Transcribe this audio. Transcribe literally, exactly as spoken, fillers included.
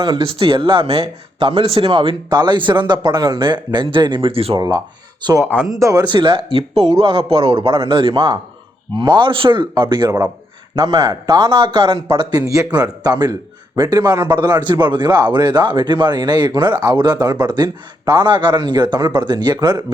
List எல்லாமே தமிழ் சினிமாவின் தலை சிறந்த படங்கள்னு நெஞ்சை நிமிர்த்தி சொல்லலாம். ஸோ அந்த வரிசையில் இப்போ உருவாக போகிற ஒரு படம் என்ன தெரியுமா? மார்ஷல் அப்படிங்கிற படம். நம்ம டானாக்காரன் படத்தின் இயக்குனர் தமிழ் வெற்றிமாறன் படத்தெல்லாம் நடிச்சிருப்பார் பார்த்தீங்களா, அவரே தான் வெற்றிமாறன் இணை இயக்குனர். அவர் தான் தமிழ் படத்தின் டானாக்காரன் என்கிற தமிழ் படத்தின் இயக்குனர்.